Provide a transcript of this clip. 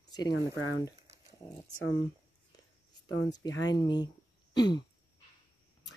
Sitting on the ground, some stones behind me.